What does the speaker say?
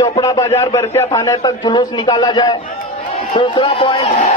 चोपड़ा बाजार बरसिया थाने तक जुलूस निकाला जाए। दूसरा पॉइंट।